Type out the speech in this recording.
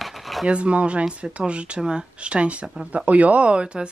Jest w małżeństwie, to życzymy szczęścia, prawda? Ojoj, to jest